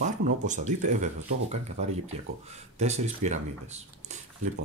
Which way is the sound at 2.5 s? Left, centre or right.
Centre.